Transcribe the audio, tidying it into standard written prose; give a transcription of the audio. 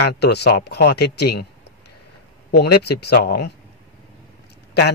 การตรวจสอบข้อเท็จจริง วงเล็บ 12 การ